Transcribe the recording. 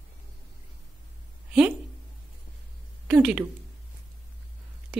हैं? क्यों टीटू?